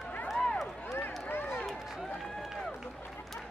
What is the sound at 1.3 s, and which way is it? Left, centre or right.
Run, left.